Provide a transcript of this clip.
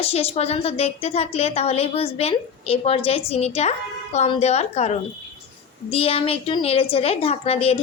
শেষ পর্যন্ত দেখতে থাকলে তাহলেই বুঝবেন এই পর্যায়ে চিনিটা কম দেওয়ার কারণ। দিয়ে আমি একটু নেড়ে চেড়ে ঢাকনা দিয়ে।